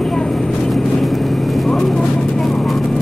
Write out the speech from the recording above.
お降りのお客様は。